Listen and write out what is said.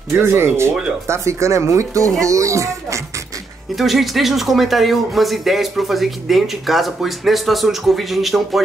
Viu, gente? Olho, tá ficando é muito ruim. Então, gente, deixa nos comentários aí umas ideias pra eu fazer aqui dentro de casa, pois nessa situação de Covid a gente não pode